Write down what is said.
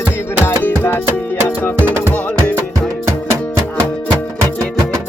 জিবরাইল আসিয়া তখন বলে বিনয় করে, আর।